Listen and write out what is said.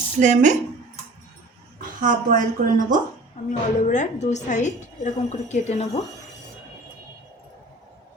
ফ্লেমে half boil করে নেব। আমি অ্যালোভেরার দুই সাইড এরকম করে কেটে নেব।